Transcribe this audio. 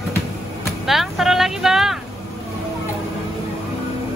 Bang, taruh lagi, Bang.